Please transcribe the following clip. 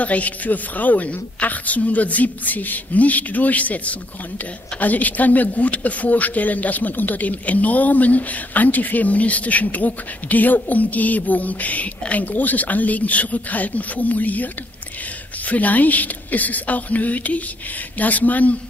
Wahlrecht für Frauen 1870 nicht durchsetzen konnte. Also ich kann mir gut vorstellen, dass man unter dem enormen antifeministischen Druck der Umgebung ein großes Anliegen zurückhaltend formuliert. Vielleicht ist es auch nötig, dass man